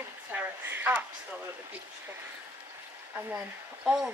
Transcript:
Terrace, absolutely beautiful. And then all